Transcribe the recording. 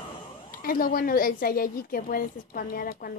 Es lo bueno del Saiyajin, que puedes spamear a cuando.